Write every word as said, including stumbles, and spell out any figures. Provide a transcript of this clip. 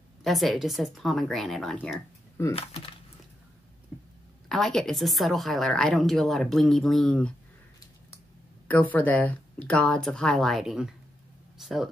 That's it. It just says pomegranate on here. Hmm. I like it. It's a subtle highlighter. I don't do a lot of blingy bling. Go for the gods of highlighting. So